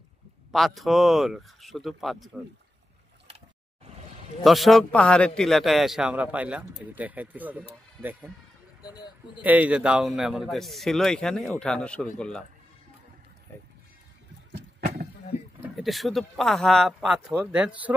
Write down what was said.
পাথর, শুধু পাথর। দর্শক, পাহাড়ের টিলাটায় এসে আমরা পাইলাম, এই যে দেখাইতেছি, দেখেন এই যে দাউন আমাদের ছিল, এখানে উঠানো শুরু করলাম। এটা শুধু পাথর, দেন।